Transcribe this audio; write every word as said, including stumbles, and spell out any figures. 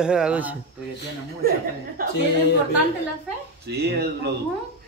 Porque tiene mucha fe. Sí, ¿Es importante la fe? Sí, es lo...